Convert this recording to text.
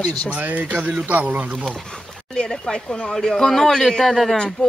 Ma è cade il tavolo un altro poco. Le fai con olio. Con olio, da.